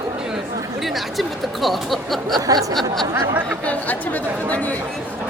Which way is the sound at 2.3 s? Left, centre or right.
Right.